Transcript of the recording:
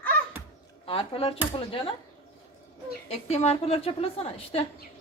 Arpaları çapala canım. Ektiğim arpaları çapalasana işte.